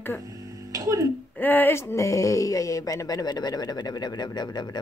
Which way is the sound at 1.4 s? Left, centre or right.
Left.